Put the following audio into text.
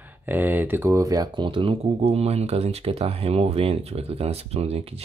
Tem como ver a conta no Google, mas no caso a gente quer estar removendo. A gente vai clicar nessa opçãozinha aqui de